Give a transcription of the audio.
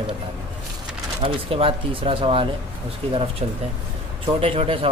बता भी दिया। अब इसके बाद तीसरा सवाल है, उसकी तरफ चलते हैं। छोटे छोटे।